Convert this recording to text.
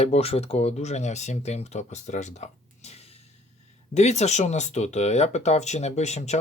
Дай Бог швидкого одужання всім тим, хто постраждав. Дивіться, що у нас тут. Я питав, чи найближчим часом.